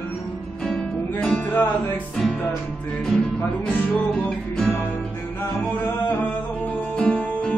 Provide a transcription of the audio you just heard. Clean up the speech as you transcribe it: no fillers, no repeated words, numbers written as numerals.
Unha entrada excitante para un xogo final de namorados.